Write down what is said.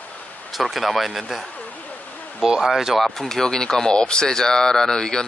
저렇게 남아있는데, 뭐 아이 저 아픈 기억이니까 뭐 없애자라는 의견.